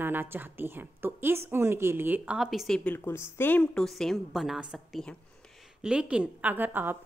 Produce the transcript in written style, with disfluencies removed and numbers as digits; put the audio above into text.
बनाना चाहती हैं तो इस ऊन के लिए आप इसे बिल्कुल same to same बना सकती हैं। लेकिन अगर आप